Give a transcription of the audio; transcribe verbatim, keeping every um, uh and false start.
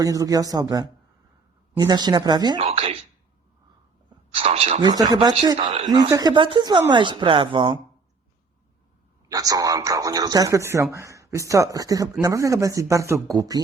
Drugiej osoby. Nie znasz się na prawie? No okej. Znam się na prawie, Więc to chyba ty, się zna- więc to chyba ty złamałeś prawo. Jak złamałem prawo, nie rozumiem. Teraz przed chwilą. Wiesz co, ty chyba- naprawdę chyba jesteś bardzo głupi.